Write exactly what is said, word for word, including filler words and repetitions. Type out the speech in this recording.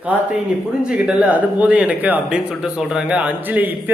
கார்த்தி நீ புரிஞ்சுக்கிட்டல, அது போதும் எனக்கு அப்படின்னு சொல்லிட்டு சொல்றாங்க. அஞ்சலி இப்ப.